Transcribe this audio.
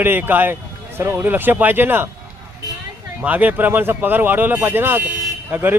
काय सर्व एवढे लक्ष पाहिजे ना. मागे प्रमाणाचा पगार वाढवला पाहिजे ना या गरीब.